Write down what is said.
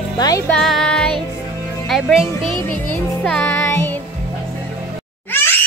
Bye-bye. I bring baby inside.